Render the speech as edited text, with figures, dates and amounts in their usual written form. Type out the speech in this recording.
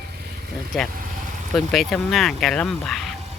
จ้ะ เพิ่นไปทำงานก็ลำบาก